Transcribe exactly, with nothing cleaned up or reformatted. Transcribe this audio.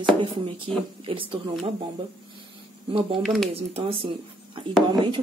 Esse perfume aqui, ele se tornou uma bomba. Uma bomba mesmo. Então, assim, igualmente.